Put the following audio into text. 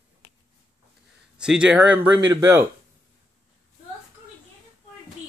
CJ, hurry up and bring me the belt.